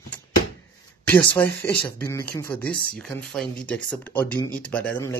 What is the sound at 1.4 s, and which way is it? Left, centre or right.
Speech, centre.